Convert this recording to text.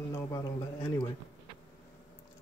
Know about all that anyway.